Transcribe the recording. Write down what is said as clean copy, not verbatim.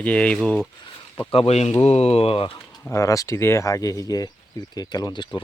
ಹಾಗೆ ಇದು ಪಕ್ಕ ಬೈಯಿಂಗು ರಸ್ಟ್ ಇದೆ, ಹಾಗೆ ಹೀಗೆ ಇದಕ್ಕೆ ಕೆಲವೊಂದಿಷ್ಟು.